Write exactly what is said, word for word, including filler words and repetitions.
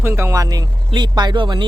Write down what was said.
เพิ่งกลางวันเอง รีบไปด้วยวันนี้